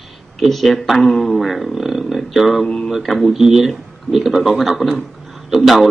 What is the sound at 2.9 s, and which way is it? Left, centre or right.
Speech, centre.